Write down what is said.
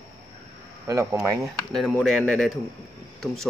Đây là của máy nhé. Đây là model, đây thông số.